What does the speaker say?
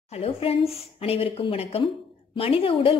Hello friends, அனைவருக்கும் வணக்கம். மனித உடல்.